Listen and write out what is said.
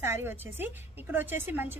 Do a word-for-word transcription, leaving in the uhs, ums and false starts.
శారీ వచ్చేసి ఇక్కడ వచ్చేసి మంచి.